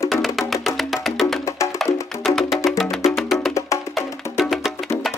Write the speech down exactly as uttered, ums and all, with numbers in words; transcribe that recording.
(no speech)